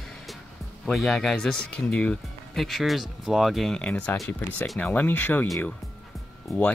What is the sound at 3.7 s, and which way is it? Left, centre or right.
Speech, centre.